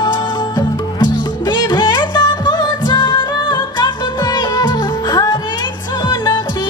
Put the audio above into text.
विभेदको जरो काट्दै हरेक चुनौती।